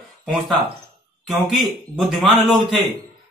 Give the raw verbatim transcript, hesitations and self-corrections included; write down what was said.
पहुंचता, क्योंकि बुद्धिमान लोग थे।